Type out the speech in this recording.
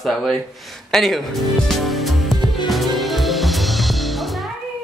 That way. Anywho. Oh, nice.